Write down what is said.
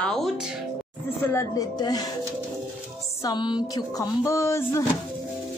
Out. Salad लेते हैं, some cucumbers.